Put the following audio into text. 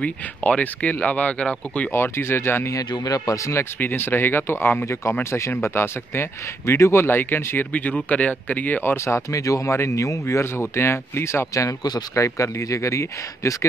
और इसके अलावा अगर आपको कोई और चीज़ें जाननी है जो मेरा पर्सनल एक्सपीरियंस रहेगा तो आप मुझे कमेंट सेक्शन में बता सकते हैं। वीडियो को like and share भी जरूर करिए और साथ में जो हमारे न्यू व्यूअर्स होते हैं प्लीज़ आप चैनल को सब्सक्राइब कर लीजिए करिए, जिसके।